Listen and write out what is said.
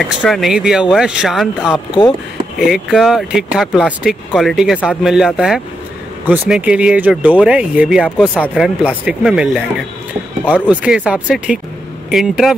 Extra नहीं दिया हुआ है। शांत आपको एक ठीक ठाक प्लास्टिक क्वालिटी के साथ मिल जाता है। घुसने के लिए जो डोर है ये भी आपको साधारण प्लास्टिक में मिल जाएंगे और उसके हिसाब से ठीक। इंट्रा।